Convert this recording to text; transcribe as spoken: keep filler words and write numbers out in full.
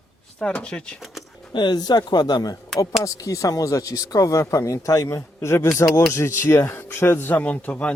Starczyć. E, Zakładamy opaski samozaciskowe. Pamiętajmy, żeby założyć je przed zamontowaniem.